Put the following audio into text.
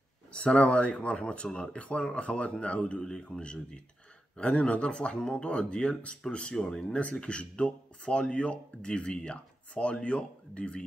السلام عليكم ورحمة الله. الإخوان والأخوات، نعود إليكم من جديد. غادي نهضر في واحد الموضوع ديال espulsione، الناس اللي كيشدوا foglio di via، foglio di via.